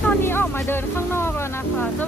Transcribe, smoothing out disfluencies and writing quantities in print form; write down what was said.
ตอนนี้ออกมาเดินข้างนอกแล้วนะคะจะ